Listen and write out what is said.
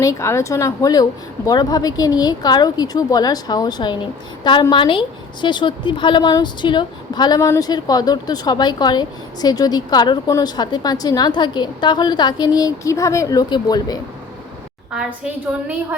অনেক আলোচনা হলেও বড় ভাবিকে নিয়ে কারও কিছু বলার সাহস হয়নি। তার মানেই সে সত্যি ভালো মানুষ ছিল। ভালো মানুষের কদর তো সবাই করে। সে যদি কারোর কোনো সাথে পাঁচে না থাকে, তাহলে তাকে নিয়ে কীভাবে লোকে বলবে? আর সেই জন্যেই।